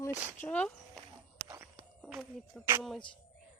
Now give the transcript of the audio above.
মিশ্র। এই তো তরমুজ।